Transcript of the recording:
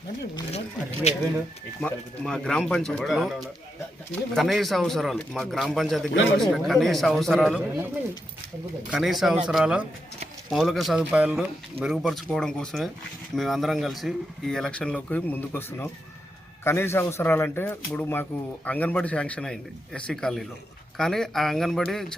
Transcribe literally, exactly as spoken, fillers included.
మా మా గ్రామ పంచాయతీలో కనీస అవసరాలు, మా గ్రామ పంచాయతీకి కావాల్సిన కనీస అవసరాలు కనీస అవసరాలు మౌలిక సదుపాయాలను మెరుగుపరచుకోవడం కోసమే మేమందరం కలిసి ఈ ఎలక్షన్లోకి ముందుకు వస్తున్నాం. కనీస అవసరాలంటే ఇప్పుడు మాకు అంగన్వాడీ శాంక్షన్ అయింది ఎస్సీ కాలనీలో, కానీ ఆ అంగన్వాడీ.